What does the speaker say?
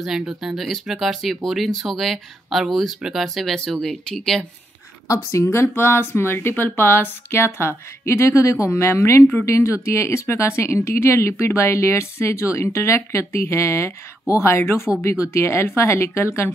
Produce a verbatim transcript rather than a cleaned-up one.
Present होते हैं। तो इस प्रकार से ये पोरिन्स हो गए और वो इस प्रकार से वैसे हो गए, ठीक है। अब single pass multiple pass क्या था, ये देखो देखो मेम्ब्रेन प्रोटीन जो होती है इस प्रकार से interior lipid by layer से जो इंटरेक्ट करती है वो हाइड्रोफोबिक होती है, अल्फा हेलिकल।